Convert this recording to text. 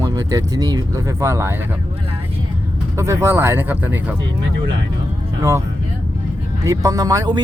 แต่ที่นี่รถไฟฟ้าหลายนะครับ รถไฟฟ้าหลายนะครับตอนนี้ครับ จีนมาอยู่หลายเนาะ เนาะ นี่ปั๊มน้ำมันโอ้มี